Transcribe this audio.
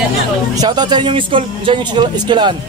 Shoutout sa inyong school, sa inyong eskwelahan.